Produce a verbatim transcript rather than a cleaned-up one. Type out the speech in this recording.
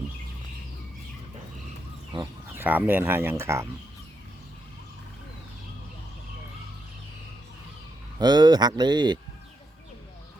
เอาขามเรียนหายังขาม เออหักดิ